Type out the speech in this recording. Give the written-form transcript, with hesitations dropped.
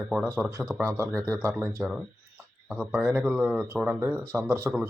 కూడా సురక్షిత ప్రాంతాలకు అయితే తరలించారు. అసలు ప్రయాణికులు చూడండి, సందర్శకులు.